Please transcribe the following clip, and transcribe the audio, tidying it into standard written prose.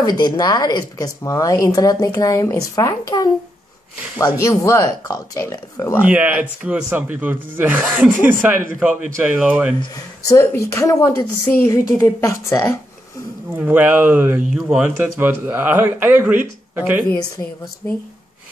We did that is because my internet nickname is Frank and, well, you were called J-Lo for a while. Yeah, at school some people decided to call me J-Lo and... So you kind of wanted to see who did it better. Well, you wanted, but I agreed. Okay. Obviously it was me.